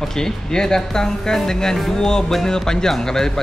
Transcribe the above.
Okey, dia datangkan dengan dua burner panjang. Kalau